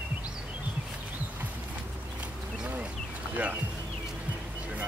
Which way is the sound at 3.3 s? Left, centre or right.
Right.